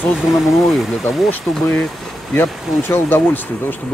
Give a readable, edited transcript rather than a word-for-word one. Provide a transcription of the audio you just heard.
Создана мною для того, чтобы я получал удовольствие, для того, чтобы